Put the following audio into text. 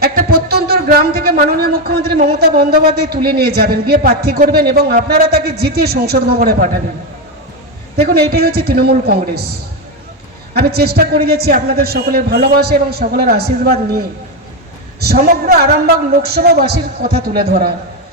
একটা প্রত্যন্ত গ্রাম থেকে মাননীয় মুখ্যমন্ত্রী মমতা বন্দ্যোপাধ্যায় তুলে নিয়ে যাবেন, গিয়ে প্রার্থী করবেন এবং আপনারা তাকে জিতিয়ে সংসদ ভবনে পাঠাবেন। দেখুন, এইটাই হচ্ছে তৃণমূল কংগ্রেস। আমি চেষ্টা করে যাচ্ছি আপনাদের সকলের ভালোবাসা এবং সকলের আশীর্বাদ নিয়ে সমগ্র আরামবাগ লোকসভাবাসীর কথা তুলে ধরার।